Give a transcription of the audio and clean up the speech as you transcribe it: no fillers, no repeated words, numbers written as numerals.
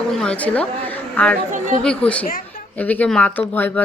হয়েছিল আর খুবই খুশি। এদিকে মা তো ভয়।